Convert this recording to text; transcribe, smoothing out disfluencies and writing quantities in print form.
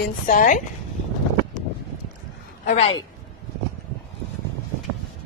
Inside. All right.